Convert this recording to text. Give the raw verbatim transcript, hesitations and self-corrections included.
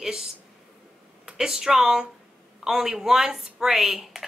It's, it's strong. Only one spray.